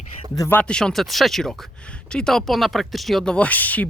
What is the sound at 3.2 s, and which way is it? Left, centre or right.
Speech, left.